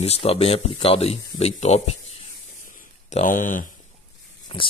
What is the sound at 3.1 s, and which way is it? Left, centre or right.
Speech, left.